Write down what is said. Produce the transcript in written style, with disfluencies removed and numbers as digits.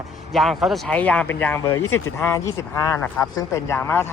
ยางเขาจะใช้ยางเป็นยางเบอร์ 20.5 25 นะครับ ซึ่งเป็นยางมาตรฐาน